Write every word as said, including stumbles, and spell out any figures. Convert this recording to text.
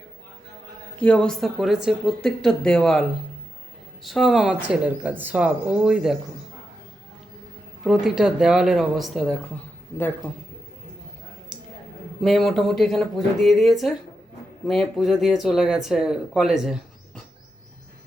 কি অবস্থা করেছে প্রত্যেকটা দেওয়াল, সব আমার ছেলের কাজ সব। ওই দেখো প্রতিটা দেওয়ালের অবস্থা দেখো দেখো। মেয়ে মোটামুটি এখানে পুজো দিয়ে দিয়েছে, মেয়ে পুজো দিয়ে চলে গেছে কলেজে।